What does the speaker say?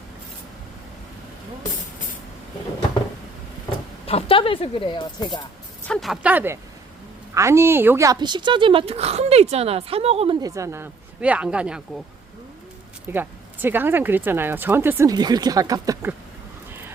답답해서 그래요, 제가. 참 답답해. 아니, 여기 앞에 식자재 마트 큰 데 있잖아. 사 먹으면 되잖아. 왜 안 가냐고. 그러니까 제가 항상 그랬잖아요. 저한테 쓰는 게 그렇게 아깝다고.